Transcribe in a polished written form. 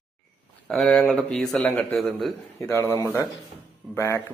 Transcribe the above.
അങ്ങനെ ഞങ്ങളുടെ പീസെല്ലാം കട്ട് ചെയ്തിട്ടുണ്ട്. ഇതാണ് നമ്മുടെ ബാക്ക്.